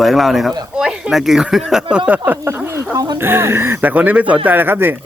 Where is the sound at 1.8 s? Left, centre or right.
Right.